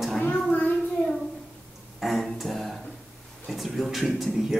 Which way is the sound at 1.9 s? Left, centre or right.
Centre.